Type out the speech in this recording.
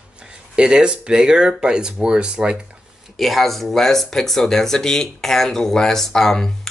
It is bigger, but it's worse. Like, it has less pixel density and less